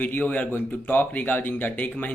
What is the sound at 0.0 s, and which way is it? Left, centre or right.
Speech, left.